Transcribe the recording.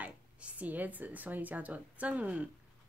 鞋子，所以叫做正。